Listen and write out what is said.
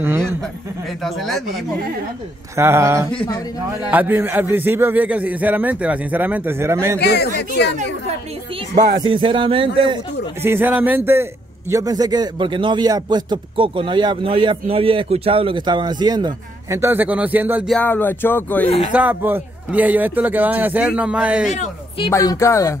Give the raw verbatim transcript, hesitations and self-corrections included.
Entonces le dimos. Al, al principio, fíjate que sinceramente, va, sinceramente, sinceramente. Va, sinceramente, sinceramente, yo pensé que, porque no había puesto coco, no había, no había, no había escuchado lo que estaban haciendo. Entonces, conociendo al diablo, a Choco y Sapo, dije yo, esto es lo que van a hacer nomás es bayuncada.